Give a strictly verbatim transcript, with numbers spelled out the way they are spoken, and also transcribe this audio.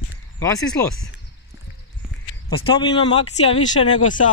Was ist los? Pa s tobom imam akcija više nego sa.